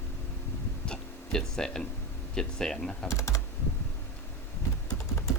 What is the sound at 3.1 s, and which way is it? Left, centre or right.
Typing, left.